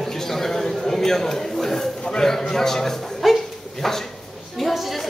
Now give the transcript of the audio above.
お聞きしたんだけど、大宮の三橋です。はい。三橋？三橋です。